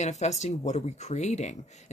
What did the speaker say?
Manifesting? What are we creating?